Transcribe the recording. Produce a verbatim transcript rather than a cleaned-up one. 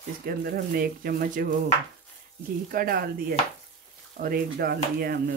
इसके अंदर हमने एक चम्मच वो घी का डाल दिया है और एक डाल दिया हमने।